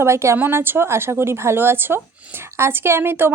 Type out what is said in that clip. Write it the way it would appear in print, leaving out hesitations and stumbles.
সবাই কেমন আছো? আশা করি ভালো আছো। আজকে আমি